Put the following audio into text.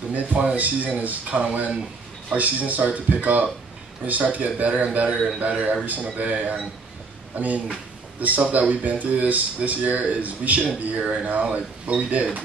The midpoint of the season is kind of when our season started to pick up. We start to get better and better and better every single day. And I mean, the stuff that we've been through this year is we shouldn't be here right now, like, but we did.